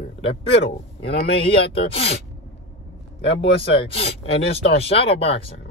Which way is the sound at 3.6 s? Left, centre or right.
Left.